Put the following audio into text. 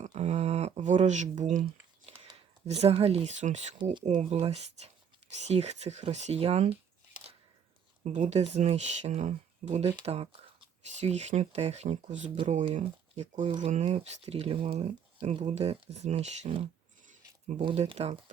Ворожбу, взагалі Сумську область, всіх цих росіян буде знищено. Буде так. Всю їхню техніку, зброю, якою вони обстрілювали, буде знищено. Буде так.